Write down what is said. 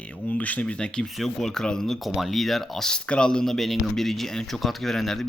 Onun dışında bizden kimse yok. Gol krallığında Coman lider. Asist krallığında Bellingham birinci. En çok katkı verenlerde.